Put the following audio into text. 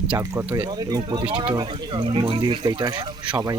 জাগ্রত এবং প্রতিষ্ঠিত মন্দির, এটা সবাই।